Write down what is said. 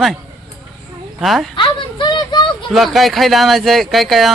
नाही हा? आपण चला जाऊ की. तुला काय खायला आणायचंय, काय काय?